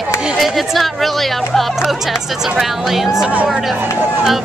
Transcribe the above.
It's not really a protest, it's a rally in support of